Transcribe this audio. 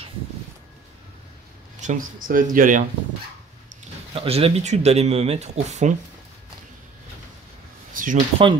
Ça va être galère. J'ai l'habitude d'aller me mettre au fond. Si je me prends une